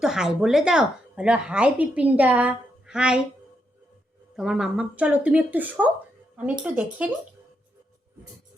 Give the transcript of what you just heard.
তো হাই বলে দাও, বলো হাই বিপিনদা, হাই। তোমার মাম্মা, চলো তুমি একটু শো, আমি একটু দেখে নিই।